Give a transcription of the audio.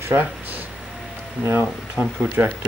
Tracked. Now, time called Jack.